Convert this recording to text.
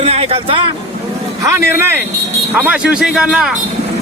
आहे कालचा हा निर्णय आम्हा शिवसैनिकांना.